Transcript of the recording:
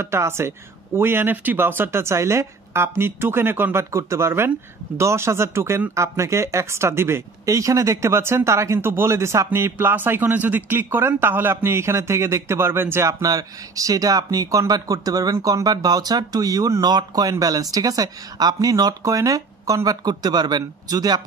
আছে, ওই এনএফটি ভাউচারটা চাইলে আপনি টোকেনে কনভার্ট করতে পারবেন। 10,000 টোকেন আপনাকে এক্সট্রা দিবে। এইখানে দেখতে পাচ্ছেন তারা কিন্তু বলে দিছে, আপনি এই প্লাস আইকনে যদি ক্লিক করেন তাহলে আপনি এইখানে থেকে দেখতে পারবেন যে আপনার সেটা আপনি কনভার্ট করতে পারবেন, convert voucher to your Notcoin balance, ঠিক আছে? আপনি নট কয়েনে কনভার্ট করতে পারবেন যদি আপনি।